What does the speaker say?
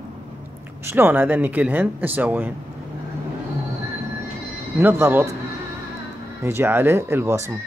شلون هذني كلهن نسويهن؟ من الضبط نجي على البصمة.